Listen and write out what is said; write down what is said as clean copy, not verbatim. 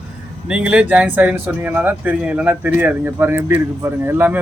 நீங்களே ஜாயின் சாரின்னு சொன்னீங்கன்னா தான் தெரியும், இல்லைன்னா தெரியாது. இங்கே பாருங்கள் எப்படி இருக்குது பாருங்கள், எல்லாமே.